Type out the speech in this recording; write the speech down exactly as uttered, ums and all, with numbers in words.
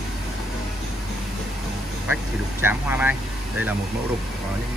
Vách thì đục trám hoa mai. Đây là một mẫu đục có những.